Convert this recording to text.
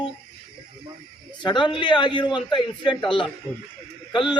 Suddenly ಆಗಿರುವಂಥ incident ಅಲ್ಲ. ಕಲ್ಲು.